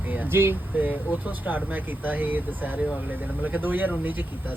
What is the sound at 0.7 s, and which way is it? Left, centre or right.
Speech, right.